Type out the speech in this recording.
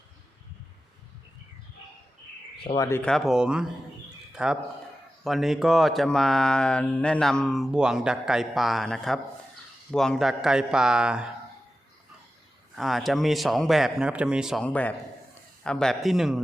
สวัสดีครับผม ครับ วันนี้ก็จะมาแนะนำบ่วงดักไก่ป่านะครับ บ่วงดักไก่ป่า จะมี2แบบนะครับจะมี2แบบ แบบที่1